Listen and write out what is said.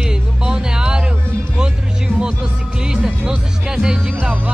No balneário, encontro de motociclista. Não se esqueça aí de gravar.